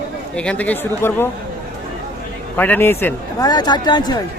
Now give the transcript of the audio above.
এখান থেকে শুরু করব। কয়টা নিয়েছেন? ভাই? চারটা আনছি ভাই।